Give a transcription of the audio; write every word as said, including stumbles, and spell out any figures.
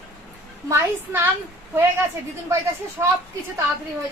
মাহি স্নান হয়ে গেছে, দিদুন বাড়িতে আসলে সব কিছু তাড়াতাড়ি হয়ে।